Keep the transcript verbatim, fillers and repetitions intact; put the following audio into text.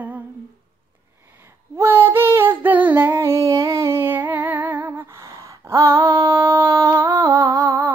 Worthy is the Lamb. Oh.